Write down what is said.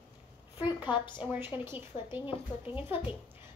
fruit cups, and we're just going to keep flipping and flipping and flipping.